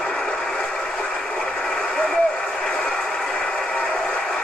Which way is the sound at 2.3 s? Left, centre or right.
Centre.